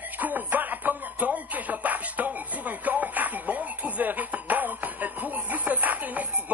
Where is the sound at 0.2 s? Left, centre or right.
Right.